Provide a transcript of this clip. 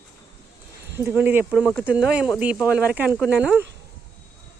ఇదిగోండి, ఇది ఎప్పుడు మొక్కుతుందో ఏమో, దీపావళి వరకు అనుకున్నాను.